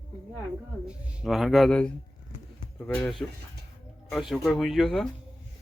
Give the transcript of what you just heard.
વાહન ઘા જાય છે. તો કઈ અશોક હુઈ ગયો છે.